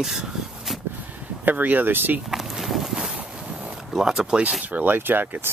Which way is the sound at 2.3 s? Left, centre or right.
Centre.